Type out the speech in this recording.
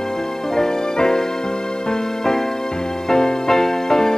(no speech)